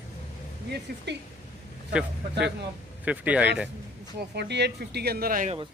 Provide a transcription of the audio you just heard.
ये 50 50 हाइट है, 48-50 के अंदर आएगा बस।